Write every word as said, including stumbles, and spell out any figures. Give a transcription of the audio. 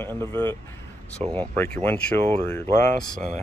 The end of it, so it won't break your windshield or your glass. And it